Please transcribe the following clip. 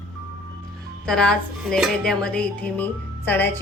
तर आज नैवेद्यामध्ये इथे मी चण्याची.